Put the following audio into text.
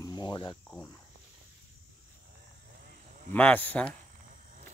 Mora con masa.